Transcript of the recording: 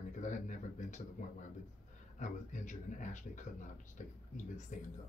Because I had never been to the point where I was injured and actually could not even stand up.